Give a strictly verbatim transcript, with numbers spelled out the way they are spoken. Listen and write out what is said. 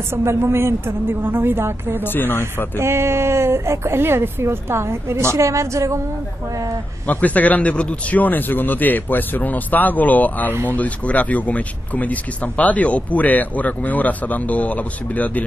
È un bel momento, non dico una novità, credo. Sì, no, infatti. E, ecco, è lì la difficoltà, eh, riuscire a emergere comunque. Ma questa grande produzione secondo te può essere un ostacolo al mondo discografico come, come dischi stampati, oppure ora come ora sta dando la possibilità di